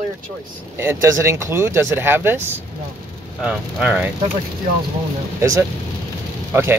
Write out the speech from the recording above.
Player choice. And does it include, does it have this? No. Oh, all right. That's like $50 alone now. Is it? Okay.